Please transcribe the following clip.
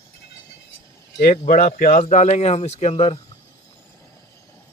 एक बड़ा प्याज डालेंगे हम इसके अंदर।